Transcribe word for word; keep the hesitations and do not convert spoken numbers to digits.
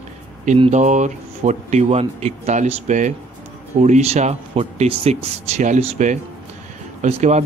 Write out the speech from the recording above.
इंदौर इकतालीस, इकतालीस रुपये, उड़ीसा छियालीस, छियालीस रुपये। और इसके बाद।